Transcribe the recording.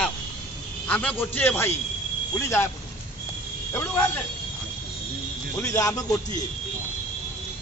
ଆମେ ଗୋଟିଏ ଭାଇ। ଭୁଲି ଯା, ଏପଟୁ ବାହାରେ ଭୁଲି ଯା, ଆମେ ଗୋଟିଏ।